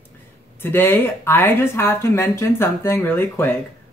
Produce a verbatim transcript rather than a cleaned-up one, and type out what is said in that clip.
Today, I just have to mention something really quick.